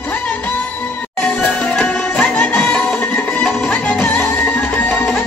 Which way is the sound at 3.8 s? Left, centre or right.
Centre.